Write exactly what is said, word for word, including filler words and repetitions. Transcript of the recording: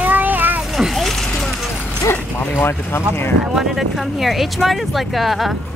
Mommy wanted to come here. I wanted to come here. H Mart is like a